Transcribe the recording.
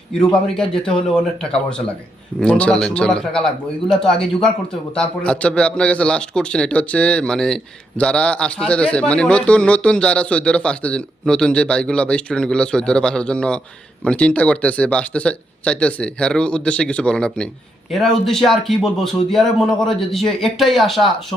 Europe America যেতে হলে অনেক টাকা পয়সা লাগে, 15 লাখ 16 লাখ টাকা লাগবে। ওইগুলা তো আগে জোগাড় করতে হবে, তারপরে। আচ্ছা ভাই, আপনার কাছে লাস্ট কোশ্চেন, এটা হচ্ছে মানে যারা আসতে চাইতেছে, মানে নতুন নতুন যারা সৌদি আরব আসতে, নতুন যে ভাইগুলো বা স্টুডেন্টগুলো সৌদি আরব আসার জন্য মানে চিন্তা করতেছে বা আসতে চাইতেছে, হ্যাঁ উদ্দেশ্যে কিছু বলেন আপনি। এরা উদ্দেশ্যে আর কি বলবো, সৌদি আরব মনে করো যদি সে একটাই আশা।